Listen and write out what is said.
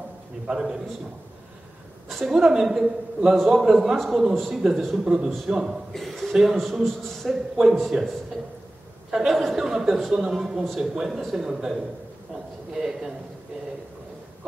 Me parece veríssimo. Seguramente las obras más conocidas de su producción sean sus secuencias. ¿Es usted una persona muy consecuente, señor Berio?